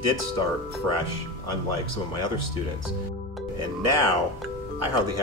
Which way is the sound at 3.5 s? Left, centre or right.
Right.